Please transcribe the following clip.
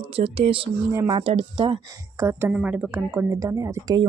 ಜೊತೆ ಸುಮ್ಮನೆ ಮಾತಾಡುತ್ತಾ ಕಳ್ಳತನ ಮಾಡ್ಬೇಕು ಅನ್ಕೊಂಡಿದ್ದಾನೆ. ಅದಕ್ಕೆ.